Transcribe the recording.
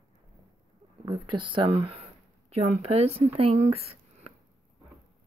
With just some jumpers and things.